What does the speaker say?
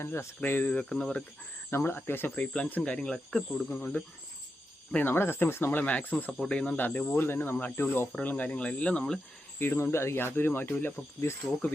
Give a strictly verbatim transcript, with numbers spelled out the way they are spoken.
Subscribe ചെയ്ത് വെക്കുന്നവർക്ക് നമ്മൾ അത്യാവശ്യം ഫ്രീ പ്ലാൻസും കാര്യങ്ങളൊക്കെ കൊടുക്കുന്നുണ്ട്. പിന്നെ നമ്മുടെ കസ്റ്റമേഴ്സ് നമ്മളെ മാക്സിമം സപ്പോർട്ട് ചെയ്യുന്നുണ്ട്. അതേപോലെ തന്നെ നമ്മൾ അടിപൊളി ഓഫറുകളും കാര്യങ്ങളെല്ലാം നമ്മൾ ഇടുന്നുണ്ട്. അത് യാതൊരു മാറ്റവുമില്ല. അപ്പോൾ പുതിയ സ്റ്റോക്ക്.